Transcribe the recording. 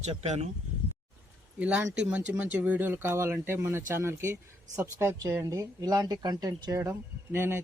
చెప్పాను. ఇలాంటి మంచి మంచి వీడియోలు కావాలంటే మన ఛానల్కి సబ్స్క్రైబ్ చేయండి. ఇలాంటి కంటెంట్ చేయడం నేనైతే.